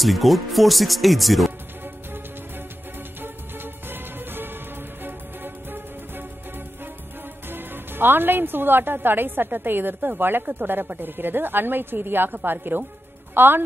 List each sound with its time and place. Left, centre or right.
0.0 s speech: centre
3.2 s music: right
7.4 s speech: right